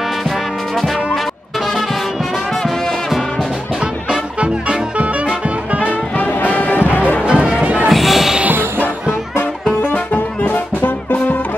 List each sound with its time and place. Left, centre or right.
0.7 s music: centre
4.4 s music: right
6.1 s music: left
7.2 s music: right
7.9 s a sound: centre
10.1 s music: left